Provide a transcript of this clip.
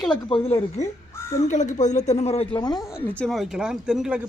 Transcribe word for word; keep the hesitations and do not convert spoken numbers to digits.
கிழக்கு பகுதியில் இருக்குது. தென்கிழக்கு பகுதியில் தென்னை மரம் வைக்கலாமான்னா நிச்சயமாக வைக்கலாம். தென்கிழக்கு.